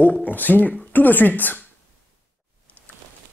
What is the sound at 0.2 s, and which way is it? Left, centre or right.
Speech, left.